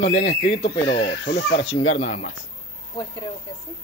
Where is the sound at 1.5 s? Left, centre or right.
Left.